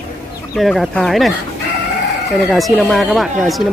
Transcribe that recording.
Đây là gà Thái này. Đây là gà Cinema các bạn, gà Cinema.